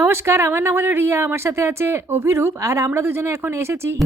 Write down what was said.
নমস্কার, আমার নাম হলো রিয়া, আমার সাথে আছে অভিরূপ, আর আমরা দুজনে এখন এসেছি।